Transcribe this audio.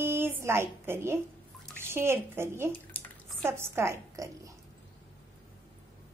Please like करिए, share करिए, subscribe करिए।